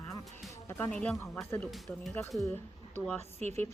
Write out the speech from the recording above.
ำแล้วก็ในเรื่องของวัสดุตัวนี้ก็คือตัว C-Flip.